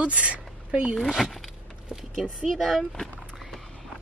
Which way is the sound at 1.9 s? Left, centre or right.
Centre.